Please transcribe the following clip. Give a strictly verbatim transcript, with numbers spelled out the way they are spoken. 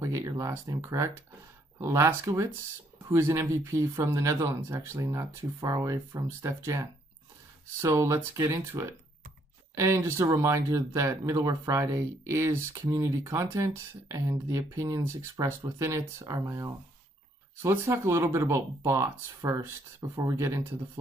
I get your last name correct, Laskowitz, who is an M V P from the Netherlands, actually not too far away from Stef Jan. So let's get into it. And just a reminder that Middleware Friday is community content and the opinions expressed within it are my own. So let's talk a little bit about bots first before we get into the flow.